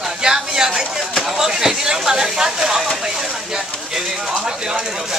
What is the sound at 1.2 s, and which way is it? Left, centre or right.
Speech, centre.